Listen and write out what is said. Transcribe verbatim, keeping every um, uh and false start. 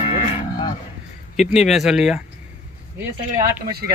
कितनी भैंसा लिया? हे सगळे आठ म्हशी.